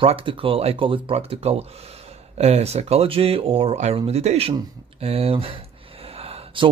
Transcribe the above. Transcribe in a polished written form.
Practical, I call it practical psychology or iron meditation. So